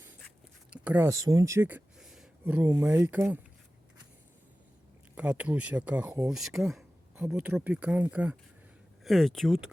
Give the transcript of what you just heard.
Красунчик, Румейка, Катруся Каховська або Тропіканка, Етюдка.